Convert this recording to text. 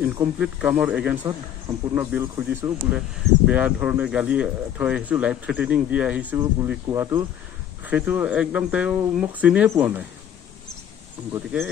Incomplete কামৰ এগেইনষ্টত সম্পূৰ্ণ বিল খুজিছোঁ বোলে, বেয়া ধৰণে গালি থৈ আহিছোঁ, লাইফ থ্ৰেটেনিং দি আহিছোঁ বুলি কোৱাটো, সেইটো একদম তেওঁ মোক চিনিয়ে পোৱা নাই। গতিকে।